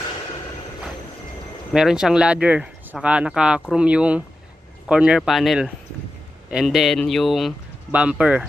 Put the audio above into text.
Meron siyang ladder, saka naka-chrome yung corner panel. And then yung bumper.